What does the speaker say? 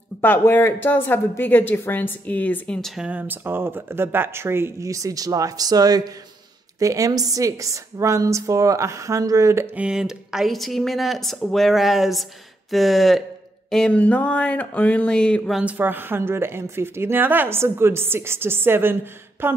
But where it does have a bigger difference is in terms of the battery usage life. So the M6 runs for 180 minutes, whereas the M9 only runs for 150. Now that's a good 6 to 7 pump.